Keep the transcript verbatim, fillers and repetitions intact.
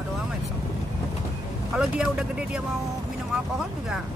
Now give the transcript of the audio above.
Doang mah. Kalau dia udah gede dia mau minum alkohol juga.